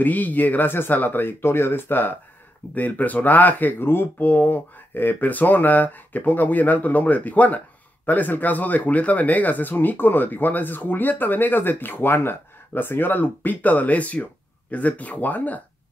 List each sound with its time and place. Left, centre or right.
0.0 s speech: left